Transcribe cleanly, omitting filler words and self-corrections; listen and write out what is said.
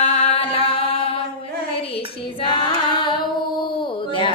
पंढरीशी जाऊ द्या.